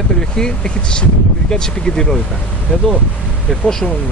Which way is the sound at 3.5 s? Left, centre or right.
Centre.